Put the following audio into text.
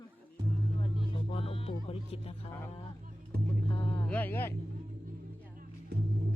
ขอพรองค์ปู่ปริจิตรนะคะ ขอบคุณค่ะ เอ้ยเอ้ย